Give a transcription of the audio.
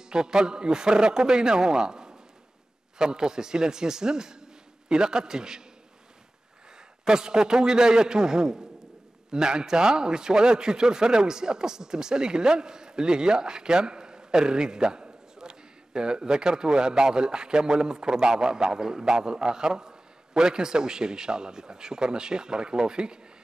Total يفرق بينهما. Tameṭṭut-is, ilan d tineslemt, ilaq ad teǧǧ. تسقط ولايته. Meɛntaha ur yettuɣal ara tuteur f arraw-is. Aṭas n temsal i yellan اللي هي أحكام الردة. ذكرت بعض الأحكام ولم أذكر بعض الآخر، ولكن سأشير إن شاء الله بذلك. شكرا الشيخ، بارك الله فيك.